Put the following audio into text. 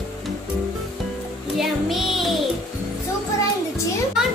Yummy, சூப்பரா இருந்துச்சு.